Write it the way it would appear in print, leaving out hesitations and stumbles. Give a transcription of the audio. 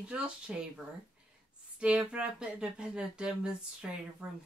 Angel Shaver, Stampin' Up! Independent Demonstrator from